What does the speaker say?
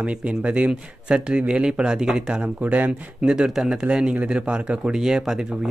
அமைப்பு என்பது சற்று வேலைப்பளு அதிகரித்தாலும் கூட இந்த ஒரு தருணத்தில் நீங்கள் எதிர்பார்க்கக்கூடிய பதவி.